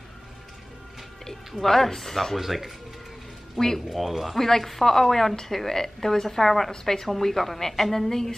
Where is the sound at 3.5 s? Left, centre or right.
Centre.